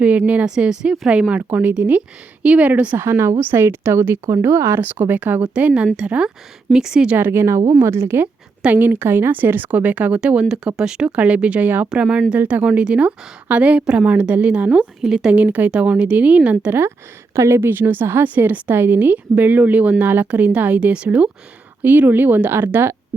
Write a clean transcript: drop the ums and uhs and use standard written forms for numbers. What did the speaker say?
ಎಣ್ಣೆನ ಸೇರಿಸಿ ಫ್ರೈ ಮಾಡ್ಕೊಂಡಿದ್ದೀನಿ. ಇವೆರಡು ಸಹ ನಾವು ಸೈಡ್ ತೆಗೆದಿಕ್ಕೊಂಡು ಆರಿಸ್ಕೋಬೇಕಾಗುತ್ತೆ. ನಂತರ ಮಿಕ್ಸಿ ಜಾರ್ಗೆ ನಾವು ಮೊದಲಿಗೆ ತೆಂಗಿನಕಾಯಿನ ಸೇರಿಸ್ಕೋಬೇಕಾಗುತ್ತೆ. 1 ಕಪ್ಪಷ್ಟು ಕಡಲೆಬೀಜ ಯಾವ ಪ್ರಮಾಣದಲ್ಲಿ ತಗೊಂಡಿದ್ದೀನೋ ಅದೇ ಪ್ರಮಾಣದಲ್ಲಿ ನಾನು ಇಲ್ಲಿ ತೆಂಗಿನಕಾಯಿ ತಗೊಂಡಿದ್ದೀನಿ. ನಂತರ ಕಡಲೆಬೀಜನೂ ಸಹ ಸೇರಿಸ್ತಾ ಇದ್ದೀನಿ. ಬೆಳ್ಳುಳ್ಳಿ ಒಂದು 4ರಿಂದ 5 ಎಸಳು, ಈರುಳ್ಳಿ ಒಂದು ಅರ್ಧ.